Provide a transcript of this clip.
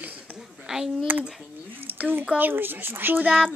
I need to go to the